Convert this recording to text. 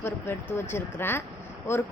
பருப்பு எடுத்து வச்சுருக்கிறேன். ஒரு.